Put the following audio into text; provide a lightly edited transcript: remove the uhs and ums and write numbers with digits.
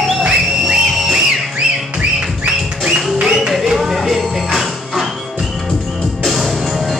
Dice, dice, dice. Ah, ah.